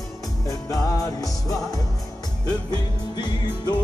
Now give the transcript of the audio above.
En naar je zwaait de wind die door.